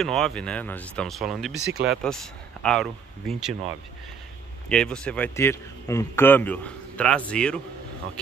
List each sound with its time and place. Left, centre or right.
0.0 s a man's voice: centre
4.6 s a man's voice: centre